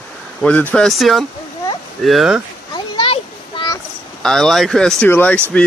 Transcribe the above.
Was it fast, Ian? Mm-hmm. Yeah? I like fast. I like fast too, I like speed.